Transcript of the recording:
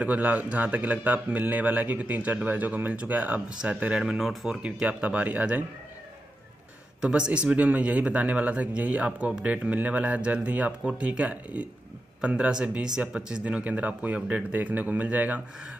को जहाँ तक लगता है मिलने वाला है, क्योंकि 3-4 डिवाइसों को मिल चुका है। अब शायद तक Redmi Note 4 की क्या पता बारी आ जाए। तो बस इस वीडियो में यही बताने वाला था कि यही आपको अपडेट मिलने वाला है जल्द ही आपको, ठीक है। 15 से 20 या 25 दिनों के अंदर आपको ये अपडेट देखने को मिल जाएगा।